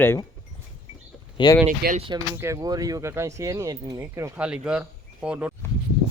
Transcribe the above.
આવ્યું. હેવીણી કેલ્શિયમ કે ગોરીયું કે કંઈ છે નહીં, એટલે નીકળ્યું ખાલી ઘર 100.